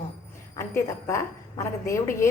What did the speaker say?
అంతే తప్ప మనకు దేవుడు ఏ